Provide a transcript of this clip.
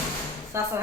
Saas.